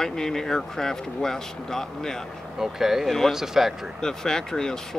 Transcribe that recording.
lightningaircraftwest.net. Okay, and what's the factory? The factory is